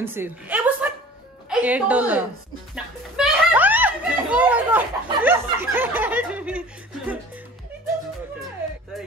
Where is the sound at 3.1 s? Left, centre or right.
Centre.